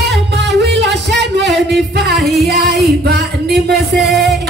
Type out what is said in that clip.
Máa wí lọ sẹ́nu òní fàyà ìbá ni mo ṣe.